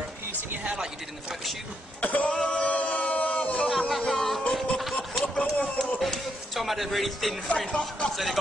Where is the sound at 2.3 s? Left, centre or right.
Centre.